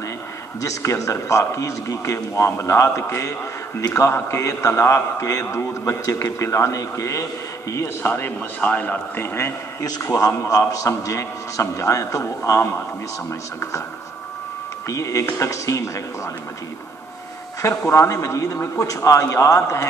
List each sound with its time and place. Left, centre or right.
0.6 s a man's voice: left
8.5 s a man's voice: centre
9.1 s a man's voice: left
9.8 s a man's voice: left
10.0 s a man's voice: left
14.9 s a man's voice: left
17.6 s a man's voice: left